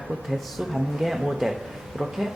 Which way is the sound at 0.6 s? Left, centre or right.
Centre.